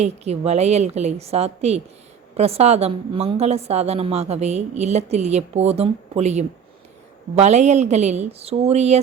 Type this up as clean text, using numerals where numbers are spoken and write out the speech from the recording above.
வளையல்களை சாத்தி பிரசாதம் மங்கள சாதனமாகவே இல்லத்தில் எப்போதும் பொலியும். வளையல்களில் சூரிய.